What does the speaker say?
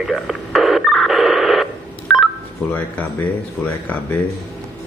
10 EKB, 10 EKB.